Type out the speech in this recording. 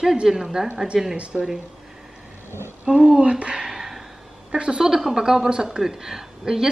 Отдельным, да, отдельной историей. Вот. Так что с отдыхом пока вопрос открыт.